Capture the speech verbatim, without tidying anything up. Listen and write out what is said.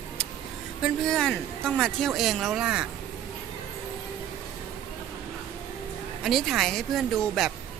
เพื่อนๆ ต้องมาเที่ยวเองแล้วล่ะ อันนี้ถ่ายให้เพื่อนดูแบบ